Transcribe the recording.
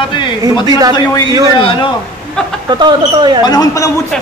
Dati. Dumating na sa UAE, kaya ano. Totoo, totoo yan. Panahon pa ng Woods.